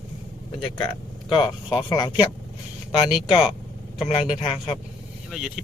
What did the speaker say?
บรรยากาศก็ของข้างหลังเพียบ ตอนนี้ก็กำลังเดินทางครับเราอยู่ที่